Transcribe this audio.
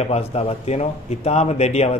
අපහසුතාවක් තියෙනවා. ඉතාම දැඩි.